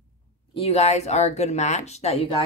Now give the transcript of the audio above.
You guys are a good match, that you guys